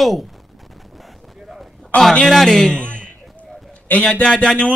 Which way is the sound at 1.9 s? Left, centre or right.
Left.